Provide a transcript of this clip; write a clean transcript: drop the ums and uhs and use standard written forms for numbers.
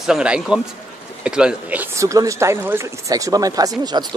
Reinkommt, ein kleines, rechts so kleines Steinhäusl. Ich zeige schon mal mein Passing, schaut's.